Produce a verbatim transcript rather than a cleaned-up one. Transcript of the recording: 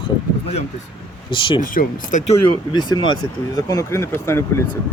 Ознайомтесь. З чим? Що? Статтею вісімнадцять Закону України про національну поліцію.